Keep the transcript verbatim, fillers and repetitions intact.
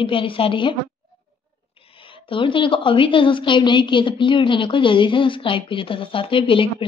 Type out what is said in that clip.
प्यारी साड़ी है। तो मेरे चैनल को अभी तक सब्सक्राइब नहीं किए तो प्लीज़ मेरे चैनल को जल्दी से सब्सक्राइब कीजिए तथा साथ में बेल आइकन।